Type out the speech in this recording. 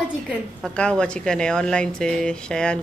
Chicken. पका हुआ chicken है ऑनलाइन से शयान।